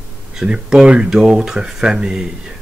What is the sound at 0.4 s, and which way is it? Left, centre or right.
Speech, centre.